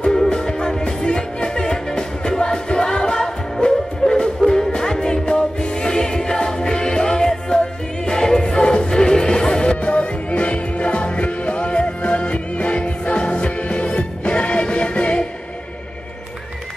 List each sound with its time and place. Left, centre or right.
0.0 s music: centre
9.8 s music: left